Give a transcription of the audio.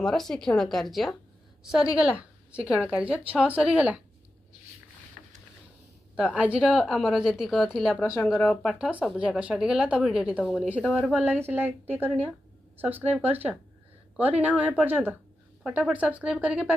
ଆମର ଶିକ୍ଷଣ କାର୍ଯ୍ୟ ସରିଗଲା, ଶିକ୍ଷଣ କାର୍ଯ୍ୟ 6 ସରିଗଲା। ତ ଆଜିର ଆମର ଯେତିକ ଥିଲା ପ୍ରସଙ୍ଗର ପାଠ ସବୁଯାକ ସରିଗଲା। ତ ଭିଡ଼ିଓଟି ତୁମକୁ ନିଶ୍ଚିତ ଭାବରେ ଭଲ ଲାଗିଛି, ଲାଇକ୍ ଟିକେ କରିନିଅ। ସବସ୍କ୍ରାଇବ୍ କରିଛ? କରିନାହଁ ଏପର୍ଯ୍ୟନ୍ତ? ଫଟାଫଟ ସବସ୍କ୍ରାଇବ୍ କରିକି।